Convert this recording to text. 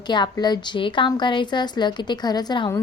की आपलं जे काम करायचं असलं की ते खरंच राहून.